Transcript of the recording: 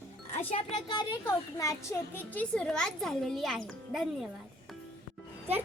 अशा प्रकारे कोकणात शेतीची सुरुवात झालेली आहे. धन्यवाद. जर